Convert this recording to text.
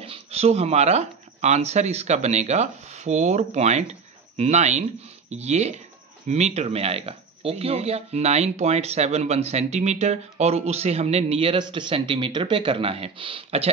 सो हमारा आंसर इसका बनेगा 4.9, ये मीटर में आएगा। ओके हो गया। 9.71 सेंटीमीटर और उसे हमने नियरेस्ट सेंटीमीटर पे करना है। अच्छा।